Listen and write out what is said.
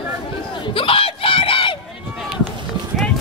Come on, Johnny!